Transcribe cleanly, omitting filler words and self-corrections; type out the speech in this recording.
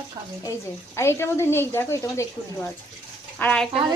এই যে, আর এটার মধ্যে নেই, দেখো এটার মধ্যে একটু ডিম আছে। আর আরেকটা।